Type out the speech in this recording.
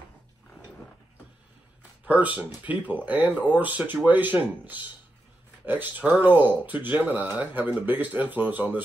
Person, people, and or situations external to Gemini having the biggest influence on this.